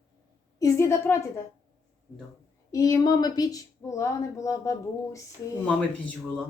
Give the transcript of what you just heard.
Із діда прадіда? Да. І мами піч була, не була, бабусі? У мами піч була.